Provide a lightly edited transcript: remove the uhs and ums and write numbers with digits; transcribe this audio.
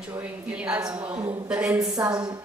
Enjoying it as well. But then some.